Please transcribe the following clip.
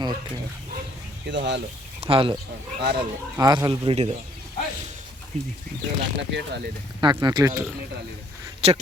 Okay. ಇದು ಹಾಲು. ಹಾಲು. ಆರಲ್ಲು. ಆರು ಹಾಲು ಬ್ರೀಡ್ ಇದೆ. ಇದು 4-4 ಲೀಟ್ರ್ ಹಾಲಿದೆ. 4-4 ಲೀಟ್ರ್. ಲೀಟ್ರ್ ಹಾಲಿದೆ. ಚೆಕ್.